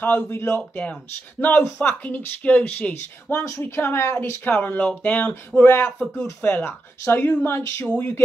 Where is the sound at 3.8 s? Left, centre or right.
Left.